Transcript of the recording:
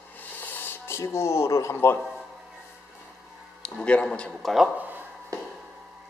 T9를 한번 무게를 한번 재볼까요?